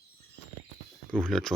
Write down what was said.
Круглячок.